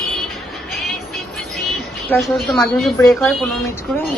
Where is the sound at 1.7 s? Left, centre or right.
Centre.